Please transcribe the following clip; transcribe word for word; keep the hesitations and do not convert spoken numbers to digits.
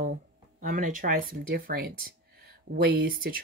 I'm gonna try some different ways to try.